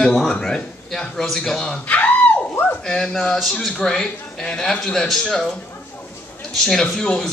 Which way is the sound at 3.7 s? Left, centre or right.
Centre.